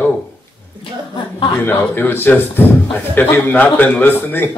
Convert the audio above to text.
You know, it was just like, have you not been listening?